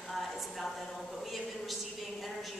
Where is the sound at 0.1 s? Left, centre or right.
Centre.